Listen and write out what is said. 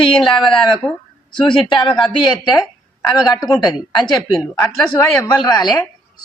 ఆమెకు చూసిస్తే ఆమెకు అద్దు చేస్తే ఆమె కట్టుకుంటుంది అని చెప్పిండ్రు. అట్లా సుగా ఎవ్వరు రాలే.